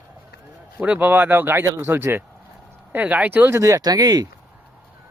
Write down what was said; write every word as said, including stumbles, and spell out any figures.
ওরে বাবা, দাও গাড়ি দেখো চলছে। এ গাড়ি চলছে দুই একটা নাকি?